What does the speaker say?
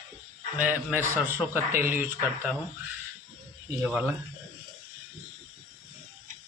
मैं सरसों का तेल यूज करता हूँ, ये वाला।